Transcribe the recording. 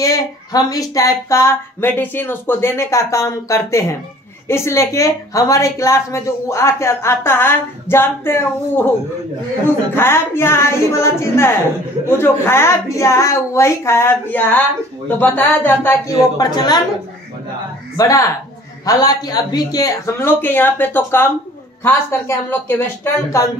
हम इस टाइप का मेडिसिन उसको देने का काम करते हैं। इसलिए कि हमारे क्लास में जो वो आके आता है, जानते हैं वो खाया पिया है, ये वाला चीज है, वो जो खाया पिया है वही खाया पिया है। तो बताया जाता है कि वो प्रचलन बढ़ा। हालांकि अभी के हम लोग के यहाँ पे तो कम, खास करके हम लोग के वेस्टर्न।